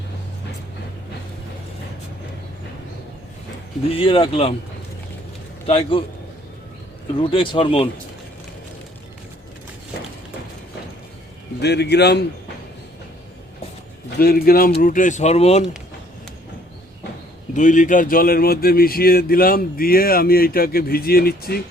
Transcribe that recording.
ভিজিয়ে রাখলাম। Rootex hormone 1.5 গ্রাম, 1.5 গ্রাম Rootex hormone 2 litre জলের মধ্যে মিশিয়ে দিলাম। দিয়ে আমি এইটাকে ভিজিয়ে নিচ্ছি।